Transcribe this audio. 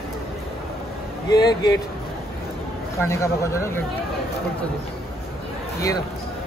ये है गेट, खाने का पका ना गेट, ये रहा।